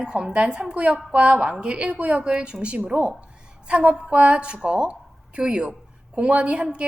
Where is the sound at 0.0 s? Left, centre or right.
Centre.